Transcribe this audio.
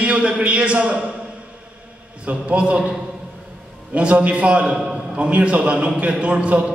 E krijesave. I thot, po thot, unë thot i falem, po mirë thot, a nuk ke turp thot?